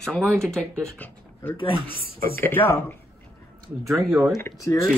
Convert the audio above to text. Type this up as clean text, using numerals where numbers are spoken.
So I'm going to take this cup. Okay. Okay. Go. Drink yours. Cheers.